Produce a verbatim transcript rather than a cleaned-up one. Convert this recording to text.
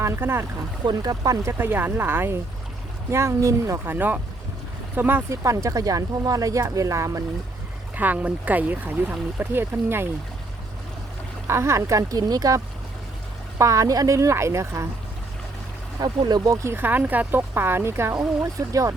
านขนาดค่ะ คนก็ปั่นจักรยานหลาย ย่างยินเนาะค่ะเนาะ ส่วนมากสิปั่นจักรยานเพราะว่าระยะเวลามัน ทางมันไกลค่ะ อยู่ทางนี้ประเทศพันใหญ่ อาหารการกินนี่ก็ ปลานี่อันนี้หลายนะคะ ถ้าพูดเลยโบคีค้านก็ตกปลานี่ก็โอ้ยสุดยอด